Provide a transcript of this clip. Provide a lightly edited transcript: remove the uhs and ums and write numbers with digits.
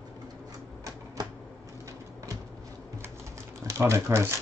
I call that card a